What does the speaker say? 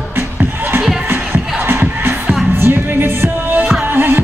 Repeat after me, we go. Side. You're a good soldier.